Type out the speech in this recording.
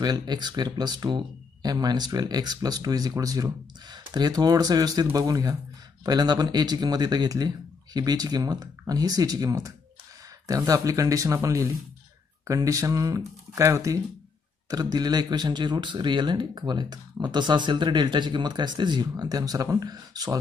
12 x square plus 2m minus 12 x plus 2 is equal 0. तर हे थोडंसं व्यवस्थित बघून घ्या. पहिल्यांदा आपण एची किंमत इथं घेतली, ही बीची किंमत आणि ही सीची किंमत. त्यानंतर आपली कंडिशन आपण लिहिली. कंडिशन काय होती? तर दिलेल्या इक्वेशनचे roots real and equal आहेत. मग तसं असेल तर डेल्टाची किंमत काय असते? झिरो. आणि त्यानुसार आपण सॉल्व.